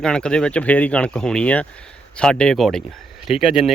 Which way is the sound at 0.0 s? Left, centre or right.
Centre.